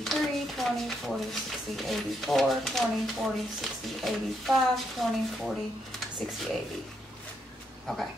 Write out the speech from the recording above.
3, 20, 40, 60, 84, 20, 40, 60, 85, 20, 40, 60, 80. Okay.